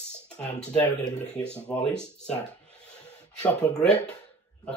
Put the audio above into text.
And today we're going to be looking at some volleys. So, chopper grip.